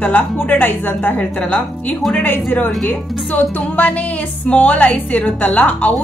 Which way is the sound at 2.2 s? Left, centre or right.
Left.